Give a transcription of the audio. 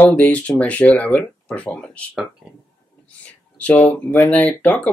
They used to measure our performance. Okay. So when I talk